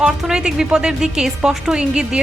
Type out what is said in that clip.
অর্থনৈতিক বিপদের দিকে স্পষ্ট ইঙ্গিত দিয়ে।